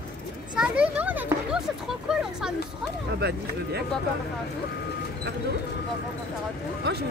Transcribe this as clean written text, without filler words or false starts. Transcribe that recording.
Salut, nous on est trop, nous c'est trop cool, on s'amuse trop bien. Ah bah dis, je veux bien. On va encore faire un tour. Pardon? On va encore faire un tour. Oh, je